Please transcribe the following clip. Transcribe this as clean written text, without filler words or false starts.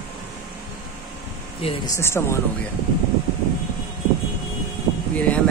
ये देखिए system on हो गया। ये रैम।